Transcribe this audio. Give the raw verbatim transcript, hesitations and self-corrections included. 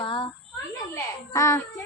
ஆ.